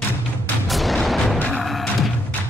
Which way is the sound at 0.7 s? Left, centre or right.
Centre.